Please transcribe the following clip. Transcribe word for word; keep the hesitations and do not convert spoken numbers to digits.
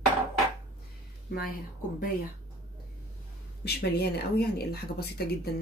معاها كوباية مش مليانة قوي، يعني الا حاجة بسيطة جدا.